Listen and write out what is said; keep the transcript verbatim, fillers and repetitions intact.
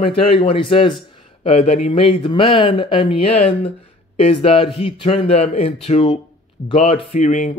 Commentary when he says uh, that he made man, M E N, is that he turned them into God-fearing.